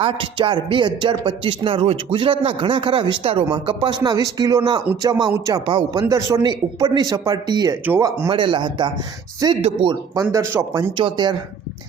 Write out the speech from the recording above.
8/4/2025ના રોજ ગુજરાતના ઘણા ખરા વિસ્તારોમાં કપાસના 20 કિલોના ઊંચામાં ઊંચા ભાવ 1500ની ઉપરની સપાટીએ જોવા મળેલા હતા. સિદ્ધપુર 1575.